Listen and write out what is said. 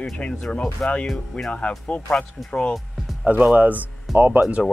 We've changed the remote value. We now have full prox control, as well as all buttons are working.